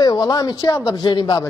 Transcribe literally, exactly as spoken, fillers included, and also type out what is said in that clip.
وەڵامی چی هەڵدەبژێرین بابە؟